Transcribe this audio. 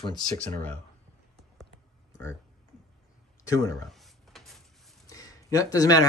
Went 6 in a row. Or 2 in a row. Yeah, it doesn't matter.